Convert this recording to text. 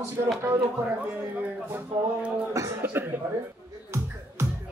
Música a los cabros para que por favor empiecen a chequear, ¿vale?